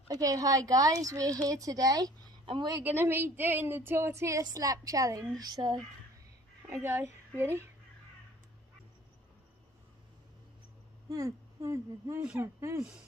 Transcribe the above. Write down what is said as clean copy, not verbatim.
Okay, hi guys, we're here today and we're going to be doing the tortilla slap challenge. So, okay, ready?